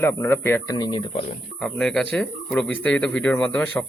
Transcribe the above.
আপনারা পেয়ারটা নিয়ে নিতে পারবেন। আপনার কাছে পুরো বিস্তারিত ভিডিওর মাধ্যমে সব।